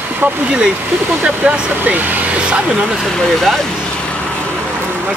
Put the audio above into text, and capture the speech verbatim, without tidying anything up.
E copo de leite. Tudo quanto é praça tem. Você sabe o nome dessas variedades? Mas